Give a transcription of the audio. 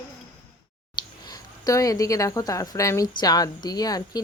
তো এদিকে দেখো তারপরে আমি চা দিয়ে আর কি।